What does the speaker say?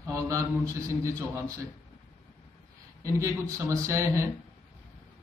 हवलदार मुंशी सिंह जी चौहान से। इनकी कुछ समस्याएं हैं।